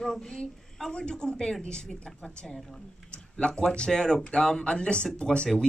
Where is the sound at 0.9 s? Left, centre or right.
Left.